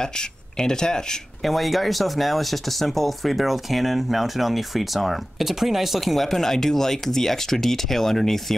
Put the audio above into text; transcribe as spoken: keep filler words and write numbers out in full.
And attach. And what you got yourself now is just a simple three-barreled cannon mounted on the Ifrit's arm. It's a pretty nice looking weapon. I do like the extra detail underneath the